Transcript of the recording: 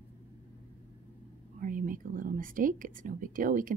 Or you make a little mistake, it's no big deal. We can